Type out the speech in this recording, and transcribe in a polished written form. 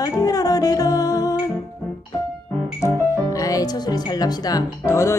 아이, 첫 소리 잘 납시다.